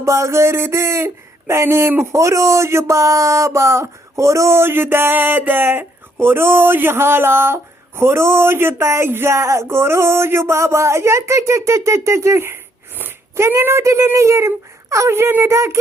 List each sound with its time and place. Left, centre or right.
0.0 s speech: right
2.1 s speech: right